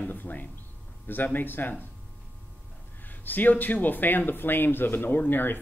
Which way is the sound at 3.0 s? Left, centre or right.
Left.